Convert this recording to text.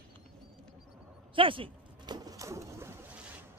Sassy.